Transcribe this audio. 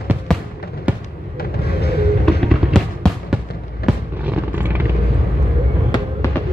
(no speech)